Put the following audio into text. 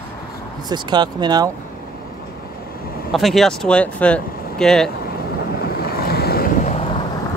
Is this car coming out? I think he has to wait for gate.